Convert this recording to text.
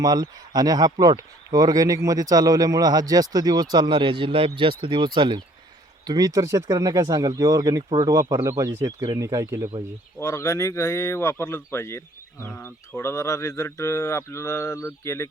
माल आणि हा प्लॉट ऑर्गॅनिकमध्ये चालवल्यामुळं हा जास्त दिवस चालणार आहे, याची लाईफ जास्त दिवस चालेल. तुम्ही इतर शेतकऱ्यांना काय सांगाल की ऑर्गॅनिक प्रोडक्ट वापरलं पाहिजे शेतकऱ्यांनी, काय केलं पाहिजे? ऑर्गॅनिक हे वापरलंच पाहिजे. थोडा जरा रिझल्ट आपल्याला केले.